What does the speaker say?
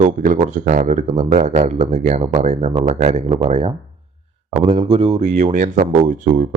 ടോപ്പിക്കിൽ കുറച്ച് കാർഡ് എടുക്കുന്നുണ്ട്. ആ കാർഡിൽ എന്തൊക്കെയാണ് പറയുന്നത് എന്നുള്ള കാര്യങ്ങൾ പറയാം. അപ്പോൾ നിങ്ങൾക്കൊരു റീയൂണിയൻ സംഭവിച്ചു. ഇപ്പോൾ.